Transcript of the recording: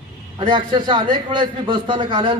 आणि अक्षरशः अनेक वेळेस मी बसस्थानक आल्या.